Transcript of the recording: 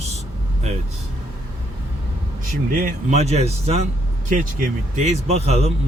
Evet. Şimdi Macaristan Kecskemét'teyiz. Bakalım.